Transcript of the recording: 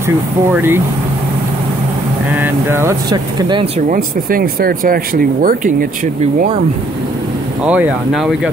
240. And let's check the condenser. Once the thing starts actually working, it should be warm. Oh yeah, now we got